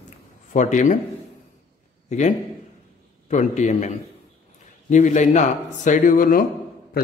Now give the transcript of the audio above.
40 mm, again 20 mm. ನೀವು ಇಲ್ಲ ಇನ್ನು ಸೈಡಿಗೂ.